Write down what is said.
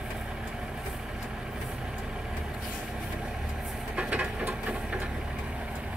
(no speech)